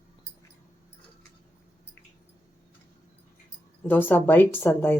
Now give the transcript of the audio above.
Dosa bites ಅಂತ.